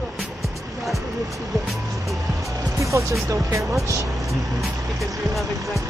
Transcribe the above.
People just don't care much because you're not exactly.